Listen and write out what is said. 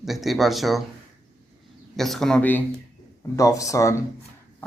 দেখতেই পারছো, এসকোনবি, ডবসন।